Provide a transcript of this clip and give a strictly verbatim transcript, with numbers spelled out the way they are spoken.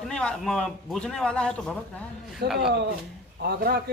वा, बूझने वाला है तो भभक रहा है। सर, आगरा के।